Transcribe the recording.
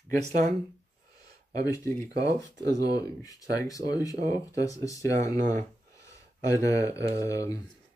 Gestern habe ich die gekauft, also ich zeige es euch auch. Das ist ja eine